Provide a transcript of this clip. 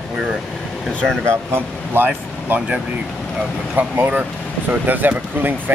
We were concerned about pump life, longevity of the pump motor, so it does have a cooling fan.